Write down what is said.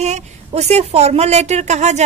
हैं उसे formal letter कहा जाता।